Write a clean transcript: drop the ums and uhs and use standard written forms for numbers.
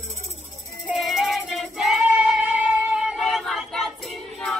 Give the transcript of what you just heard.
Pene te matatino.